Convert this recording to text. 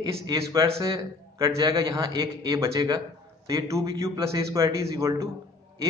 इस ए स्क्वायर से कट जाएगा, यहाँ एक ए बचेगा, तो ये 2b cube plus a square d is equal to a।